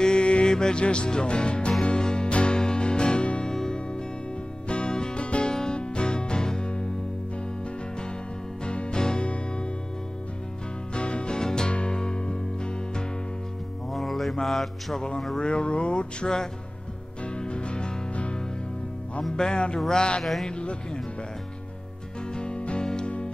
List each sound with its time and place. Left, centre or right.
0.0 s mantra: left
0.5 s music: left
4.6 s music: left
5.2 s music: left
5.5 s music: centre
8.6 s music: left
11.0 s music: left
13.9 s mantra: centre
15.3 s speech: left
17.4 s music: left
19.3 s music: left
22.3 s music: left